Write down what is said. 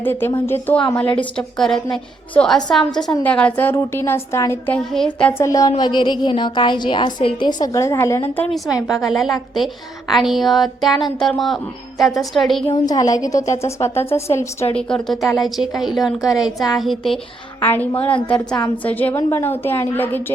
देते, म्हणजे तो आम्हाला डिस्टर्ब करत नाही. सो असं आमचं संध्याकाळचं रुटीन असतं. आणि हे त्याचं लर्न वगैरे घेणं काय जे असेल ते सगळं झाल्यानंतर मी स्वयंपाकाला लागते. आणि त्यानंतर मग त्याचा स्टडी घेऊन झाला की तो त्याचा स्वतःचा सेल्फ स्टडी करतो, त्याला जे काही लर्न करायचं आहे ते. आणि मग नंतरचं आमचं जेवण बनवते आणि लगेच.